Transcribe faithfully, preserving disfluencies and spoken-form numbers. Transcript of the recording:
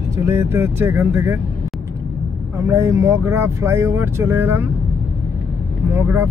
চলে যেতে হচ্ছে এখান থেকে। আমরা এই মগরা ফ্লাইওভার চলে এলাম। মগরা।